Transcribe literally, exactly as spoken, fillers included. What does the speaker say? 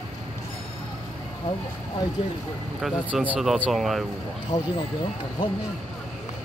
应该是侦测到障碍物吧。头前后壁拢仝款的。